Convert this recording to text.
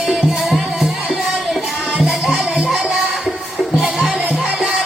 La la la la la la la la la la la.